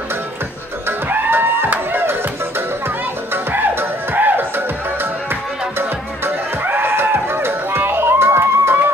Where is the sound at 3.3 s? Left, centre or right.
Right.